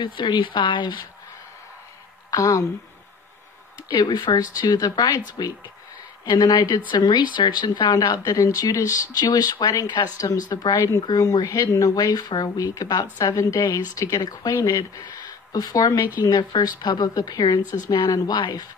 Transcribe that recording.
35, it refers to the Bride's Week. And then I did some research and found out that in Jewish wedding customs, the bride and groom were hidden away for a week, about 7 days, to get acquainted before making their first public appearance as man and wife.